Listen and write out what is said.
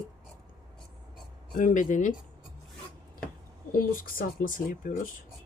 Ön bedenin omuz kısaltmasını yapıyoruz.